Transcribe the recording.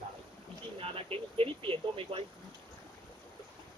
一定拿来给你扁都没关系。